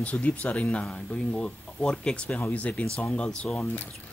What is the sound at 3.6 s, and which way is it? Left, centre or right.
Speech, left.